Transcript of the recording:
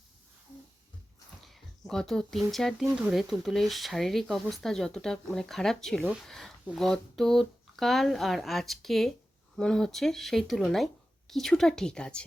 গত 3-4 দিন ধরে তুলতুলের শারীরিক অবস্থা যতটা মানে খারাপ ছিল, গতকাল আর আজকে মনে হচ্ছে সেই তুলনায় কিছুটা ঠিক আছে।